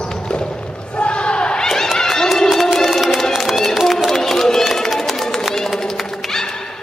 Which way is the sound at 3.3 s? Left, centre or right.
Centre.